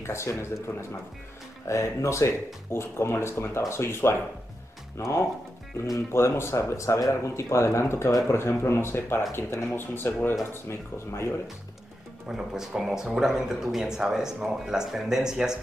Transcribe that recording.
Aplicaciones dentro de un smartphone. No sé, como les comentaba, soy usuario, ¿no? ¿Podemos saber algún tipo de adelanto que va a haber, por ejemplo, no sé, para quien tenemos un seguro de gastos médicos mayores? Bueno, pues como seguramente tú bien sabes, ¿no? Las tendencias